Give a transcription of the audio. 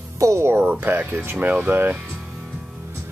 4 package mail day.